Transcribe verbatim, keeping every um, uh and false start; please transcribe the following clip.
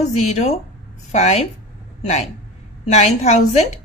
Zero five nine, nine thousand.